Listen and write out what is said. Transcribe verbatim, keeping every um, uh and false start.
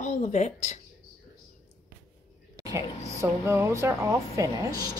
All of it. Okay, so those are all finished.